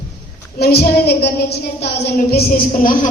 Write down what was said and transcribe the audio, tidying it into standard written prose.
మనిషి దగ్గర నుంచి నేను 1000 రూపీస్ తీసుకున్నా.